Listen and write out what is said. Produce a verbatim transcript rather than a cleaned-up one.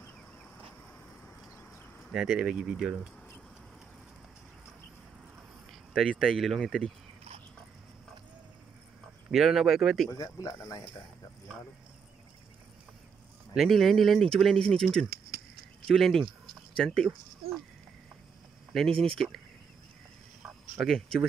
Nanti dia bagi video dulu. Tadi style gila long tadi. Bila lu nak buat akrobatik? Berat pula nak naik atas. Tak biar lu. Landing, landing, landing. Cuba landing sini, cun-cun. Cuba landing. Cantik tu. Landing sini sikit. Okey, cuba.